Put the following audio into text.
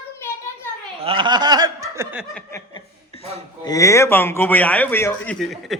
આઠ. એ બંકુ ભાઈ આવ્યો ભાઈ.